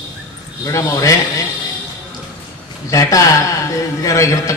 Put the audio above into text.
Madam ಅವರೇ, data engineer ಆಗಿರ್ತಕ್ಕಂಥ.